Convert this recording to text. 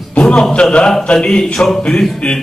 Bu noktada tabii çok büyük.